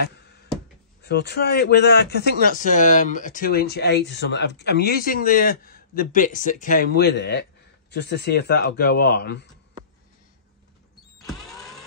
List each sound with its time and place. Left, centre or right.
1.0 s speech: left